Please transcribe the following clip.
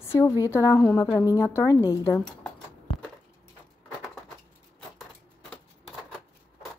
Se o Vitor arruma pra mim a torneira.